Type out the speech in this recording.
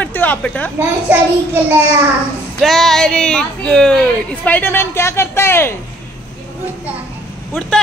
पढ़ते हो आप बेटा? Nursery class. Very good. Spiderman क्या करता है? उड़ता है। उड़ता।